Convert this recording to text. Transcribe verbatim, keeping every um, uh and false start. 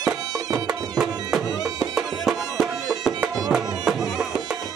(no speech)